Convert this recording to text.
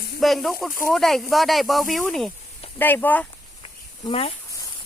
เบิ่งดูคุณครูได้บ่ได้บ่วิวนี่ ได้บ่ มา